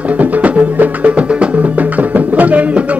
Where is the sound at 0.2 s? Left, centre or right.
Right.